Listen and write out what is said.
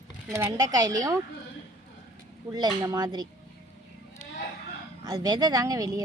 இந்த வெண்டைக்காயிலையும் உள்ள இந்த மாதிரி அது விதை தாங்க வெளியே.